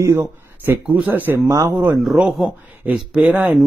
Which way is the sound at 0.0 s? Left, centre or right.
Right.